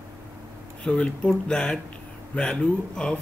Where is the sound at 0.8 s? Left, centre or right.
Centre.